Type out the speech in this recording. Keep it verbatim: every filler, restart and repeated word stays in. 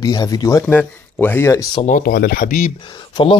بها فيديوهاتنا، وهي الصلاة على الحبيب. فالله.